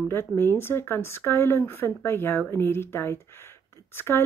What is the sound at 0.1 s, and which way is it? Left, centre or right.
Speech, left.